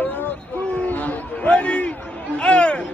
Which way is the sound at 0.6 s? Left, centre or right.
Left.